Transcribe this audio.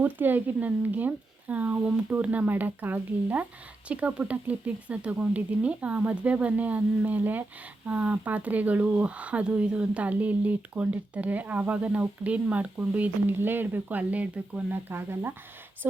ಪೂರ್ತಿಯಾಗಿ ನನಗೆ ಹೋಮ್ ಟೂರ್ನ ಮಾಡೋಕ್ಕಾಗಲಿಲ್ಲ. ಚಿಕ್ಕ ಪುಟ್ಟ ಕ್ಲಿಪ್ಪಿಂಗ್ಸ್ನ ತೊಗೊಂಡಿದ್ದೀನಿ. ಮದುವೆ ಮನೆ ಅಂದಮೇಲೆ ಪಾತ್ರೆಗಳು ಅದು ಇದು ಅಂತ ಅಲ್ಲಿ ಇಲ್ಲಿ ಇಟ್ಕೊಂಡಿರ್ತಾರೆ. ಆವಾಗ ನಾವು ಕ್ಲೀನ್ ಮಾಡಿಕೊಂಡು ಇದನ್ನ ಇಲ್ಲೇ ಇಡಬೇಕು, ಅಲ್ಲೇ ಇಡಬೇಕು ಅನ್ನೋಕ್ಕಾಗಲ್ಲ. ಸೊ.